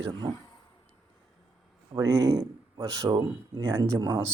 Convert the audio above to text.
അപ്പോൾ ഈ വർഷവും ഇനി 5 മാസം.